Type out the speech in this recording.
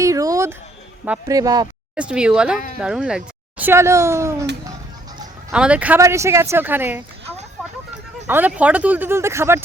এই রোদ, বাপরে বাপ, বেস্ট ভিউ বলো, দারুণ লাগছে। চলো, আমাদের খাবার এসে গেছে ওখানে। আমাদের ফটো তুলতে তুলতে খাবার।